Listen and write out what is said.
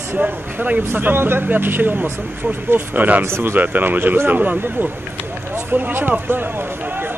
Herhangi bir sakatlık veya bir şey olmasın. Sonuçta dostluk Önemlisi bu zaten, amacımız da bu. Önemli olan da bu. Sporun geçen hafta.